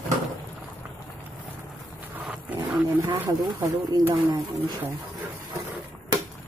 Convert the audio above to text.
Ayan, and then hahalu-haluin lang natin siya.